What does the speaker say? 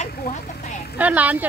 กูให้จะแตก เออ ร้านจะ